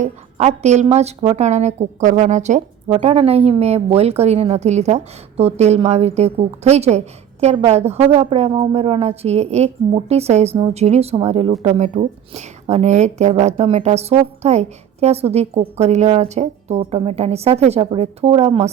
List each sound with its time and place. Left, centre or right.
0.0 s a woman's voice: right